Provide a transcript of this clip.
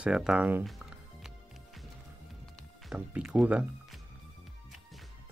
Sea tan picuda.